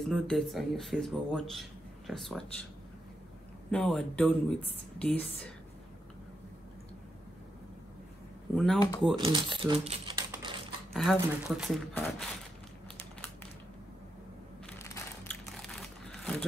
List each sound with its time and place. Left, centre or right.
0.1 s speech: centre
3.7 s speech: centre
8.5 s speech: centre
9.2 s speech: centre
10.9 s speech: centre
14.7 s crumpling: centre